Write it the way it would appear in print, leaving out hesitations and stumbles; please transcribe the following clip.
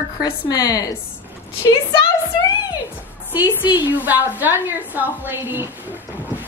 Christmas. She's so sweet. Cece, you've outdone yourself, lady.